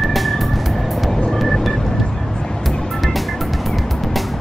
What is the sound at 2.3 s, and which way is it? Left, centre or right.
Music, left.